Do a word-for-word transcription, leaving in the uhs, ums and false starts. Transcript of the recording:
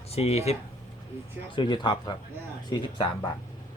สี่สิบ ซื้อยูท็อปครับ สี่สิบสาม บาท